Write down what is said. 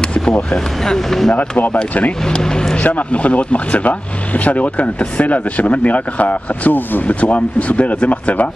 סיפור אחר. מערת קבורה בית שני. שם אנחנו יכולים לראות מחצבה, אפשר לראות כאן את הסלע הזה שבאמת נראה ככה חצוב בצורה מסודרת, זה מחצבה.